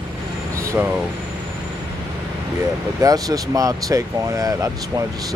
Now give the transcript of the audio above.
So, yeah, but that's just my take on that. I just wanted to